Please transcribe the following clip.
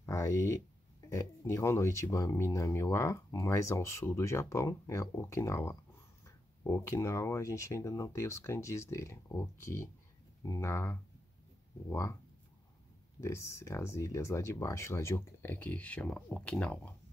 Aí, Nihon no Ichiban Minami wa, mais ao sul do Japão, é Okinawa. Okinawa, a gente ainda não tem os kanjis dele. Okinawa, as ilhas lá de baixo, lá de, é que chama Okinawa.